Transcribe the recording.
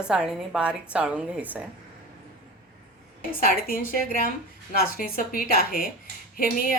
चाळणीने बारीक चाळून घ्यायचं आहे. 350 ग्रॅम नाचणीचं पीठ आहे. हे मी.